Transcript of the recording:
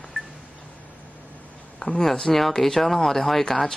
咁頭先影咗幾張啦，我哋可以揀一。